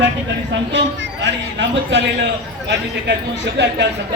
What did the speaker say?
या ठिकाणी सांगतो आणि लांबच चाललेलं माझे जे काही दोन शब्द आहेत त्या शब्द.